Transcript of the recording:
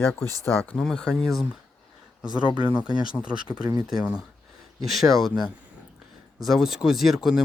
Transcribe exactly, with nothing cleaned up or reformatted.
Якось так. Ну, механізм зроблено, звісно, трошки примітивно. І ще одне. Заводську зірку не